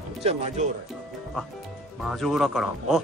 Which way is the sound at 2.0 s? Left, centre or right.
Centre.